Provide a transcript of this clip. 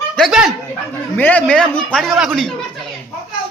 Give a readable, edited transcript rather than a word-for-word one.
দেখবেন মেরে মেরে মুখ ফাটিয়ে দেবো এখনই।